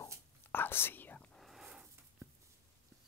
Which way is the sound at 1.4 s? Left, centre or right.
Centre.